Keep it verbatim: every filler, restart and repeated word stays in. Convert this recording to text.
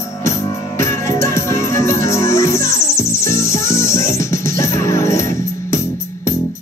Out of the doorway, the bullets rip to the sound of the beat. Look out!